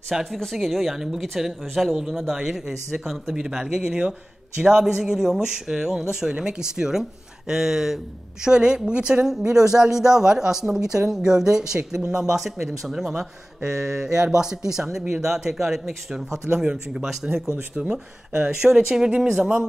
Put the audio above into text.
Sertifikası geliyor. Yani bu gitarın özel olduğuna dair size kanıtlı bir belge geliyor. Cila bezi geliyormuş. Onu da söylemek istiyorum. Şöyle bu gitarın bir özelliği daha var. Aslında bu gitarın gövde şekli. Bundan bahsetmedim sanırım ama eğer bahsettiysem de bir daha tekrar etmek istiyorum. Hatırlamıyorum çünkü başta ne konuştuğumu. Şöyle çevirdiğimiz zaman